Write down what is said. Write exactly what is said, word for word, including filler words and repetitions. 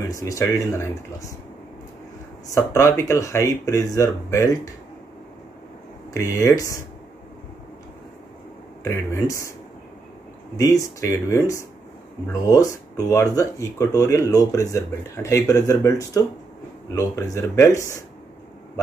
Winds we studied in the ninth class. Subtropical high pressure belt creates trade winds. These trade winds blows towards the equatorial low pressure belt and high pressure belts to low pressure belts.